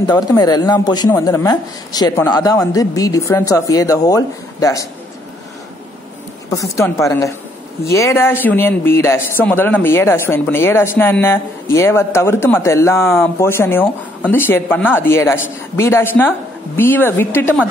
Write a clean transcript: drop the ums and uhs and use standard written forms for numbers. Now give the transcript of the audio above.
தவிர்த்து வேறு எல்லா போர்ஷனும் வந்து நம்ம ஷேர் பண்ணோம். அதான் வந்து B difference of A the whole dash. இப்போ ஃபிஃப்த் ஒன் பாருங்க, A dash union B dash. So முதல்ல நம்ம A dash find பண்ணோம். ஏ டேஷ்னா என்ன? ஏவை தவிர்த்து மற்ற எல்லா போர்ஷனையும் வந்து ஷேர் பண்ணால் அது A dash. B டேஷ்னா பிவை விட்டுட்டு மற்ற